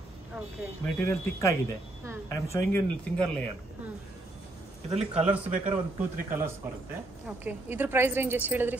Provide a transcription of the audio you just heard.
Material ತಿಕ್ಕಾಗಿದೆ. I am showing in single layer. ಇದರಲ್ಲಿ colours ಬೇಕಾದ್ರೆ ಒಂದು 2-3 ಕಲರ್ಸ್ ಬರುತ್ತೆ. ಓಕೆ, ಇದ್ರ ಪ್ರೈಸ್ ರೇಂಜ್ ಎಷ್ಟು ಹೇಳಿದ್ರಿ?